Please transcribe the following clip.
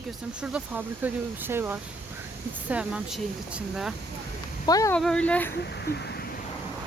Göstereyim. Şurada fabrika gibi bir şey var. Hiç sevmem şehir içinde. Baya böyle.